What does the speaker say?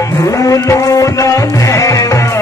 भूलूं ना।